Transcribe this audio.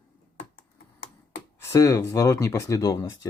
Все в зворотній послідовності.